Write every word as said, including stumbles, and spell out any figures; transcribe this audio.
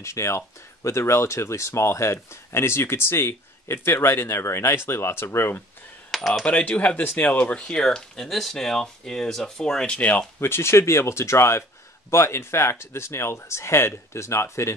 Nail with a relatively small head. And as you could see, it fit right in there very nicely, lots of room. Uh, but I do have this nail over here, and this nail is a four inch nail, which you should be able to drive, but in fact, this nail's head does not fit in.